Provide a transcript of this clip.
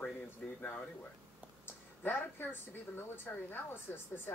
Ukrainians need now anyway? That appears to be the military analysis this